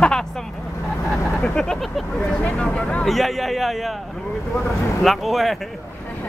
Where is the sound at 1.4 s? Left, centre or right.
Centre.